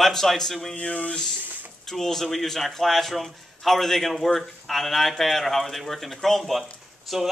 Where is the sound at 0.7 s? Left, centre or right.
Left.